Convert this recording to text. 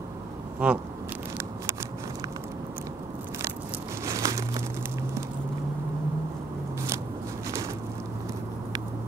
うん。